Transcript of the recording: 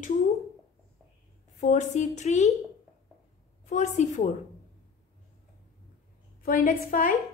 2, 4C3, 4C4. For index 5,